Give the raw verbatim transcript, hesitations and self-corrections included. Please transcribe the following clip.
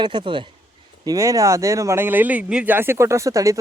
ಹೇಳ್ಕೊತದೆ. ನೀವೇನು ಅದೇನು ಮಾಡಂಗಿಲ್ಲ. ಇಲ್ಲಿ ನೀರು ಜಾಸ್ತಿ ಕೊಟ್ಟರಷ್ಟು ತಡೀತದೆ.